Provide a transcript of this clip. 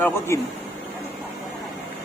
เราก็กิน